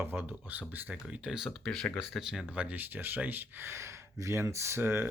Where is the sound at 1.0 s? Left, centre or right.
Centre.